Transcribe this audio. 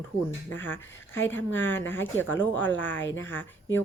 ทุนนะคะ ใครทำงานนะคะเกี่ยวกับโลกออนไลน์นะคะมี